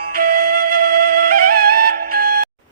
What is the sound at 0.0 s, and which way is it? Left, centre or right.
Music, right.